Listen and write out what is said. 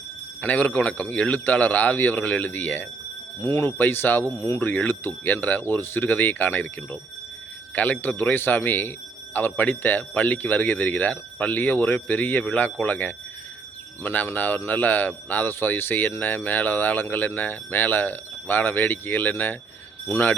அனைவருக்கும் வணக்கம். எழுத்தாளர் ராவி அவர்கள் எழுதிய 3 பைசாவும் 3 எழுத்தும் என்ற ஒரு சிறுகதையை காண இருக்கின்றோம். கலெக்டர் துரைசாமி அவர் படித்த பள்ளிக்கு வருகை தருகிறார். பள்ளியே ஒரே பெரிய விழா கோலங்க. நல்ல நாதஸ்வர இசை என்ன, மேலே தாளங்கள் என்ன, மேலே வான வேடிக்கைகள் என்ன, முன்னாடி.